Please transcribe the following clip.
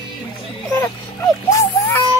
I can't.